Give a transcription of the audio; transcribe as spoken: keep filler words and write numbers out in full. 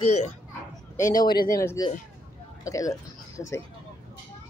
Good. They know where this in is good. Okay, look. Let's see.